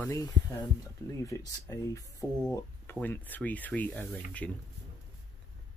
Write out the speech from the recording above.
I believe it's a 4.330 engine.